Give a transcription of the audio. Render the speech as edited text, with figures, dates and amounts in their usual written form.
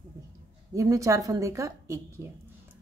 ये हमने 4 फंदे का एक किया।